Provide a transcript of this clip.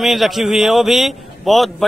जमीन रखी हुई है, वो भी बहुत।